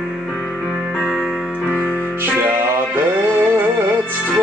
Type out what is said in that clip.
Świadectwo.